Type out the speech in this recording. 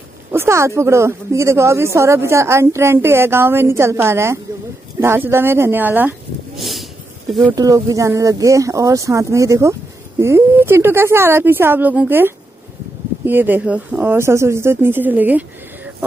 उसका हाथ पकड़ो। ये देखो अभी सौरभ बेचारा अनट्रेंड है, गांव में नहीं चल पा रहा है, धारचूला में रहने वाला। रोटू लोग भी जाने लग गए। और साथ में ये देखो चिंटू कैसे आ रहा है पीछे आप लोगों के, ये देखो। और ससुर जी तो नीचे चले गए।